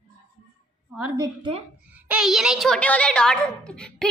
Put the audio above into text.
और देखते हैं। ए, ये नहीं, छोटे वाले डॉट।